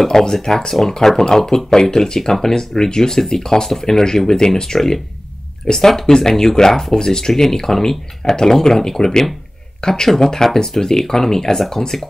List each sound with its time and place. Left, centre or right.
0.0 s speech: centre
4.7 s speech: centre